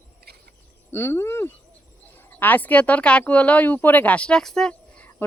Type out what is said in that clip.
আজকে তোর কাকু হলো ওই উপরে ঘাস রাখছে।